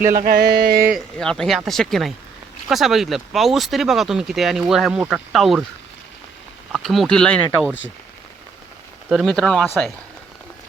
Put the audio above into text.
आपल्याला काय आता हे आता शक्य नाही. कसा बघितलं, पाऊस तरी बघा तुम्ही किती आहे आणि वर आहे मोठा टावर, अख्खी मोठी लाईन आहे टावरची. तर मित्रांनो, असं आहे.